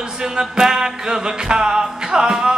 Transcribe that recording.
In the back of a cop car.